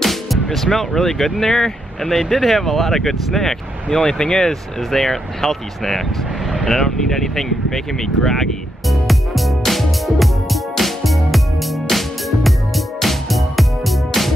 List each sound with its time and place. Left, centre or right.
0.0 s music: centre
0.7 s speech: centre
3.9 s speech: left
4.5 s speech: centre
8.8 s music: centre